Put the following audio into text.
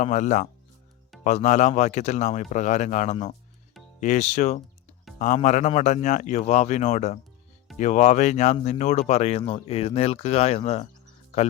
മാത്രമല്ല, 14-ാം വാക്യത്തിൽ നാം ഇപ്രകാരം കാണുന്നു: യേശു ആ മരണമടഞ്ഞ യുവാവിനോട്, യുവാവെ, ഞാൻ നിന്നോട് പറയുന്നു, എഴുന്നേൽക്കുക എന്ന്.